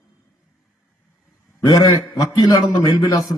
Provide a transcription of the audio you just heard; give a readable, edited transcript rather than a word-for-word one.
വേറെ വക്കീലാണെന്ന മേൽവിലാസം.